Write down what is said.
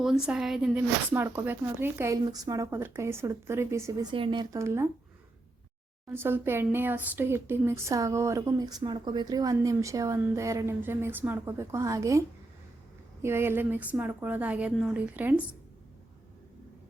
Spoon ಸಹಾಯದಿಂದ mix ಮಾಡ್ಕೋಬೇಕು ನೋಡ್ರಿ. ಕೈಲಿ ಮಿಕ್ಸ್ ಮಾಡೋಕೆ ಹೋದ್ರೆ ಕೈ ಸುಡ್ತದೆ ರೀ. ಬಿಸಿ ಬಿಸಿ ಎಣ್ಣೆ ಇರ್ತದಲ್ಲ, ಒಂದು ಸ್ವಲ್ಪ ಎಣ್ಣೆ ಅಷ್ಟು ಹಿಟ್ಟಿಗೆ ಮಿಕ್ಸ್ ಆಗೋವರೆಗೂ ಮಿಕ್ಸ್ ಮಾಡ್ಕೋಬೇಕು ರೀ. 1 ನಿಮಿಷ, 1-2 ನಿಮಿಷ ಮಿಕ್ಸ್ ಮಾಡ್ಕೋಬೇಕು. ಹಾಗೆ ಇವಾಗೆಲ್ಲ ಮಿಕ್ಸ್ ಮಾಡ್ಕೊಳ್ಳೋದು ಆಗ್ಯದ ನೋಡಿ ಫ್ರೆಂಡ್ಸ್.